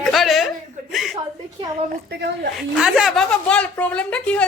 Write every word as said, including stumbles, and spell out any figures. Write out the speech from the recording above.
করে। সব দেখি আমার মুখটা কেমন। আচ্ছা বাবা, বল, প্রবলেমটা কি?